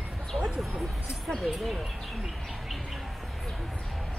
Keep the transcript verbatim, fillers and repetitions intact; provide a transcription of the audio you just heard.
Oggi ci sta bene.